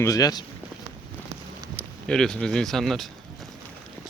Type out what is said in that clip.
Yer. Görüyorsunuz insanlar.